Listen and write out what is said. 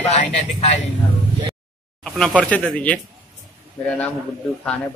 आईना दिखाई। अपना परिचय दे दीजिए। मेरा नाम गुड्डू खान है।